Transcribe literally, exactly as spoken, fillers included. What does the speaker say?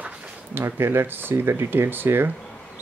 Okay, let's see the details here.